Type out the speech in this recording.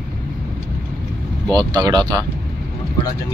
बहुत तगड़ा था। बहुत बड़ा।